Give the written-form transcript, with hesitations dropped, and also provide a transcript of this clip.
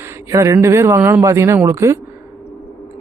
ஏன்னா 2 பேர் வாங்கினாலும் பார்த்தீங்கன்னா உங்களுக்கு.